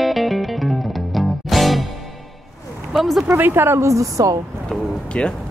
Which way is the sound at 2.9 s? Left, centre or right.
Centre.